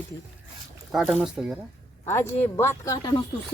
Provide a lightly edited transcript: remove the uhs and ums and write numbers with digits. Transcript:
काटा नसतो गेला. अजिबात काटा नसतो.